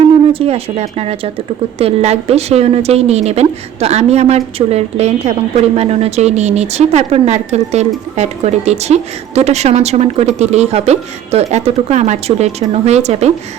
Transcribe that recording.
অনুযায়ী আসলে আপনারা যতটুকু তেল লাগবে সেই অনুযায়ী নিয়ে নেবেন। তো আমি আমার চুলের লেন্থ এবং পরিমাণ অনুযায়ী নিয়ে নিচ্ছি। তারপর নারকেল তেল অ্যাড করে দিচ্ছি, দুটো সমান সমান করে দিলেই হবে। তো এতটুকু আমার চুলের জন্য হয়ে যাবে।